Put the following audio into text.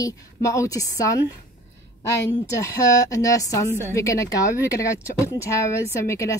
My oldest son and her and her son, we're gonna go. We're gonna go to Alton Towers and we're gonna